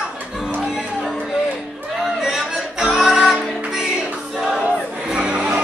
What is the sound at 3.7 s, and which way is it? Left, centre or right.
Music, centre.